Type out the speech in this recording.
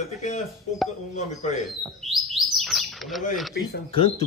Tem que pôr um nome pra ele. O negócio aí, pensando. Canto.